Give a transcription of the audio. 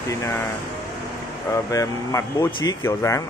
Thì là về mặt bố trí kiểu dáng.